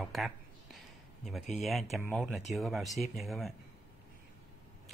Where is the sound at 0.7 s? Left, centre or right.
Centre.